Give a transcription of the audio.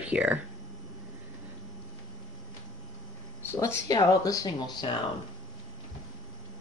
Here. So let's see how this thing will sound.